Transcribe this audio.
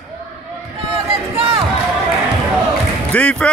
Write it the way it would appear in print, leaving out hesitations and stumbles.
Let's go! Defense.